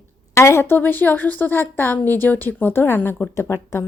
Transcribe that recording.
আর এত বেশি অসুস্থ থাকতাম, নিজেও ঠিকমতো রান্না করতে পারতাম।